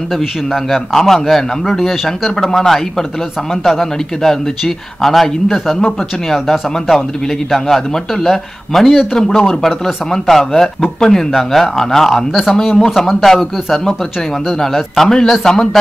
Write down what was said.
அந்த விஷயம் தாங்க. ஆமாங்க, நம்மளுடைய சங்கர் படமான ஐ படத்துல சமந்தா தான் நடிக்கதா இருந்துச்சு. ஆனா இந்த சர்ம பிரச்சனையால் தான் சமந்தா வந்துட்டு விலகிட்டாங்க. அது மட்டும் இல்ல, மணிரத்னம் கூட ஒரு படத்துல சமந்தாவை புக் பண்ணியிருந்தாங்க. ஆனா அந்த சமயமும் சமந்தாவுக்கு சர்ம பிரச்சனை வந்ததுனால தமிழ்ல சமந்தா